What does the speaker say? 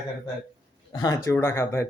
करतायत. हा, चिवडा खातायत.